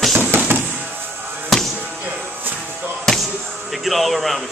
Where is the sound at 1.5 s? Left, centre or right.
Centre.